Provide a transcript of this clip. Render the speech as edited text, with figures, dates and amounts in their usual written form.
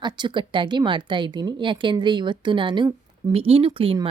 ಅಚ್ಚುಕಟ್ಟಾಗಿ ಮಾಡ್ತಾ ಇದ್ದೀನಿ. ಯಾಕೆಂದರೆ ಇವತ್ತು ನಾನು ಮೀನು ಕ್ಲೀನ್.